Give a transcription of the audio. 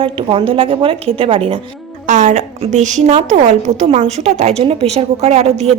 একটু গন্ধ লাগে বলে খেতে পারি না। আর বেশি না তো, অল্প তো মাংসটা, তাই জন্য প্রেশার কুকারে আরও দিয়ে।